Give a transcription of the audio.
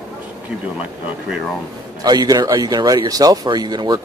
Keep doing my create our own. Are you gonna write it yourself, or are you gonna work